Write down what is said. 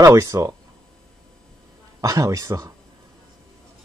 ら、美味しそう。あら、美味しそう。